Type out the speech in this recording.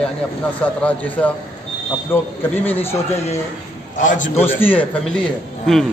यानी अपना साथ रहा, जैसा आप लोग कभी भी नहीं सोचे, ये आज दोस्ती है, फैमिली है।